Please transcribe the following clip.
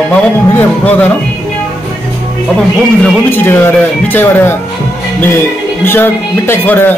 Ma bo mi ne bo da no. Apa bo mi ne bo mi chi de ga de mi chai wa de mi sha mi text wa de.